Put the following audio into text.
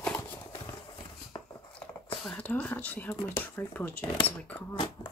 So I don't actually have my tripod yet, so I can't.